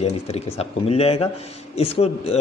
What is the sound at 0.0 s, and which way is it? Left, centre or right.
A man's voice, left.